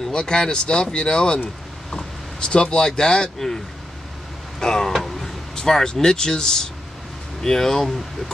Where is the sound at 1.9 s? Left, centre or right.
Centre.